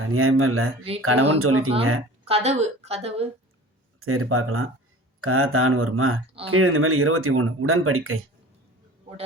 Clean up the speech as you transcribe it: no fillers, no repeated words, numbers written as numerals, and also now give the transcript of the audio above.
அநியாயமா இல்லை? கனவுன்னு சொல்லிட்டீங்க. கதவு கதவு. சரி, பார்க்கலாம். க தான் வருமா? கீழே இந்த மேலே 21 உடன்படிக்கை.